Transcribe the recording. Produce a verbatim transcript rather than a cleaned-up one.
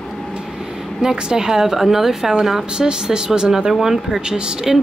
Next I have another Phalaenopsis. This was another one purchased in